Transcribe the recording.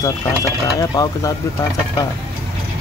साथ खा सकता है या पाव के साथ भी खा सकता है।